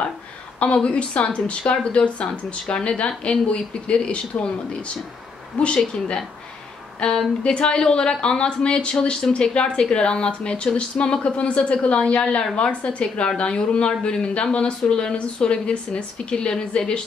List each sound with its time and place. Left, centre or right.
0.8 s speech: left
5.6 s speech: left
7.0 s speech: left